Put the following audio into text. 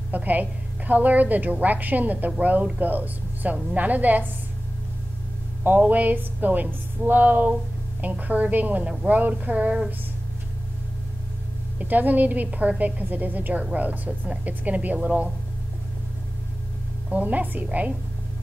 Okay, color the direction that the road goes. So none of this, always going slow and curving when the road curves. It doesn't need to be perfect because it is a dirt road, so it's going to be a little messy, right?